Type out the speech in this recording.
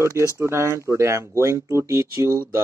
Dear student, today I am going to teach you the